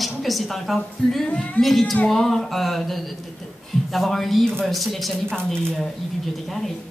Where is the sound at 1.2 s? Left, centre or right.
Left.